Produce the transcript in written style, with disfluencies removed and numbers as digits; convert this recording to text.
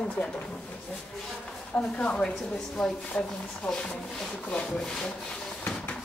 And I can't wait till this, like, everyone's helping me as a collaborator.